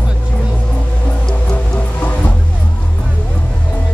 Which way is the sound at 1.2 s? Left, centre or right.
Centre.